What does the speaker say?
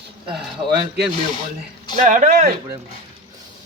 ઓય કેમ બે ઉપર લે. લે હડે. પડે.